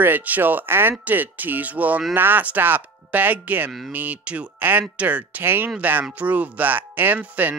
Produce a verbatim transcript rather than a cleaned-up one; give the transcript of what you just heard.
Spiritual entities will not stop begging me to entertain them through the infinite.